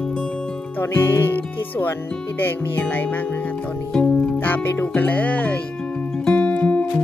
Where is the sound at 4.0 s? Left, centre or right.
Left.